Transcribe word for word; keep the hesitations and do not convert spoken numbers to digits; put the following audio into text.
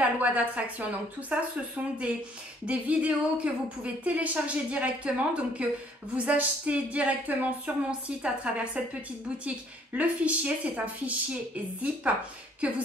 La loi d'attraction. Donc tout ça, ce sont des, des vidéos que vous pouvez télécharger directement. Donc vous achetez directement sur mon site à travers cette petite boutique le fichier. C'est un fichier zip que vous